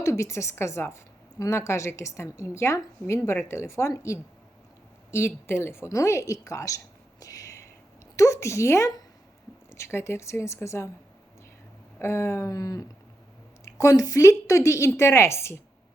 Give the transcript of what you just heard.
Тобі це сказав? Вона каже якесь там ім'я, він бере телефон і телефонує і каже: тут є, чекайте, як це він сказав? Conflitto di interessi.